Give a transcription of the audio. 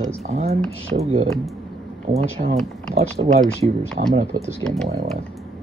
I'm so good. Watch the wide receivers I'm going to put this game away with.